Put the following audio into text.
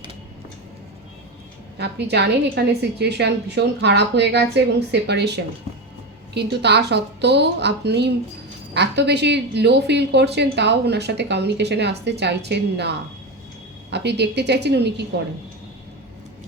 আপনি জানেন এখানে সিচুয়েশান ভীষণ খারাপ হয়ে গেছে এবং সেপারেশন, কিন্তু তা সত্ত্বেও আপনি এত বেশি লো ফিল করছেন, তাও ওনার সাথে কমিউনিকেশনে আসতে চাইছেন না। আপনি দেখতে চাইছেন উনি কি করেন।